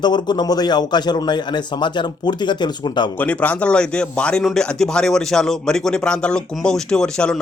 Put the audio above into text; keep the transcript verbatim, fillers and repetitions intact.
ఎంతవరకు నమోదయ్యే అవకాశాలు ఉన్నాయి అనే సమాచారం పూర్తిగా తెలుసుకుంటాము. కొన్ని ప్రాంతాల్లో అయితే భారీ నుండి అతి భారీ వర్షాలు, మరికొన్ని ప్రాంతాల్లో కుంభవృష్టి వర్షాలు.